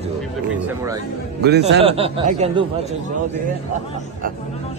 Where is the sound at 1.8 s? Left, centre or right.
Right.